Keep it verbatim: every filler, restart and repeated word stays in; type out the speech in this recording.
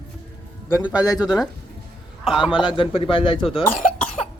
गणपती पाहायला जायचं होतं ना, तर आम्हाला गणपती पाहायला जायचं होतं.